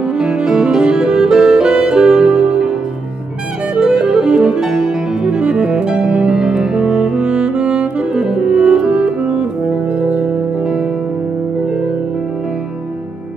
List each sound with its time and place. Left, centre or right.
0.2 s music: centre
3.8 s music: centre
9.9 s music: right